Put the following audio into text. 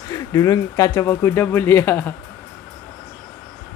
Dulu kacau kuda boleh lah.